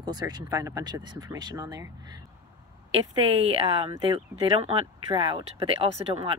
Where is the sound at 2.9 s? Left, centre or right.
Right.